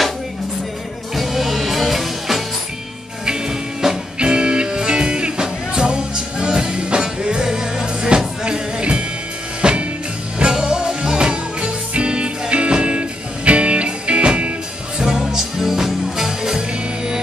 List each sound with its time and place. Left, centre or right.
1.1 s music: centre
3.3 s music: centre
4.2 s music: right
15.0 s music: centre